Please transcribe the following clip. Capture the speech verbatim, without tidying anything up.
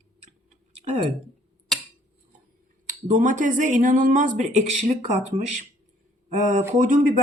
Evet. Domatese inanılmaz bir ekşilik katmış. Ee, koyduğum biber.